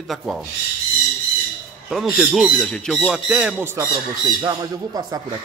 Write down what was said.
Da qual? Para não ter dúvida, gente, eu vou até mostrar para vocês lá, mas eu vou passar por aqui.